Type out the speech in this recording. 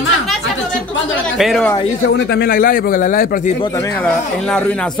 Pero ahí se une también la Gladys, porque la Gladys participó también en la arruinación.